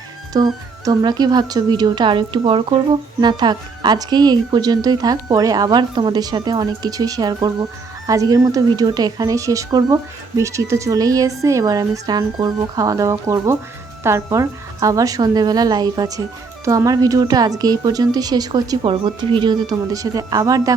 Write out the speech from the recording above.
তো তোমরা কি ভাবছো ভিডিওটা আরও একটু বড় করব? না থাক, আজকেই এই পর্যন্তই থাক, পরে আবার তোমাদের সাথে অনেক কিছুই শেয়ার করব। আজকের মতো ভিডিওটা এখানেই শেষ করব। বৃষ্টি তো চলেই এসেছে, এবার আমি স্নান করব, খাওয়া দাওয়া করব, তারপর আবার সন্ধেবেলা লাইভ আছে। তো আমার ভিডিওটা আজকে এই পর্যন্তই শেষ করছি। পরবর্তী ভিডিওতে তোমাদের সাথে আবার দেখা।